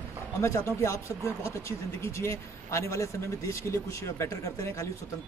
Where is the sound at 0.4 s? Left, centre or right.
Left.